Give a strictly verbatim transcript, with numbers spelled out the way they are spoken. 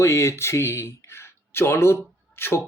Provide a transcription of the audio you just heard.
হয়েছি চলচ্ছ।